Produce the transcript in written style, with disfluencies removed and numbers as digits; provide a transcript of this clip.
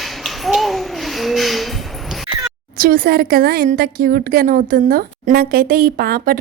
చూసారు కదా ఎంత క్యూట్గా నవ్వుతుందో. నాకైతే ఈ పాప.